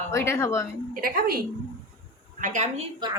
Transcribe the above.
ওইটা খাবো আমি। এটা খাবি? আগে আমি।